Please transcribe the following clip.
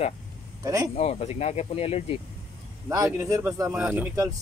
Kani? Oh, basig naa po ni allergy. Na gini sir, basta mga Ano? Chemicals.